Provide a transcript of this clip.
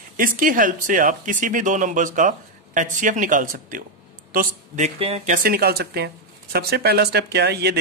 इसकी हेल्प से आप किसी भी दो नंबर्स का HCF निकाल सकते हो। तो देखते हैं कैसे निकाल सकते हैं। सबसे पहला स्टेप क्या है, ये।